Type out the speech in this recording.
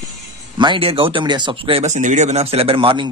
My dear Gautham media subscribers, இந்த video சில பேர் மார்னிங்.